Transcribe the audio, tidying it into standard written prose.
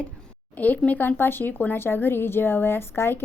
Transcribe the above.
एकमेकांपाशी कोणाच्या घरी जेवावयास काय.